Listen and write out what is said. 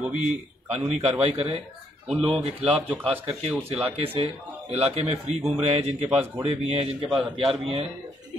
वो भी कानूनी कार्रवाई करे उन लोगों के खिलाफ जो खास करके उस इलाके में फ्री घूम रहे हैं, जिनके पास घोड़े भी हैं, जिनके पास हथियार भी हैं।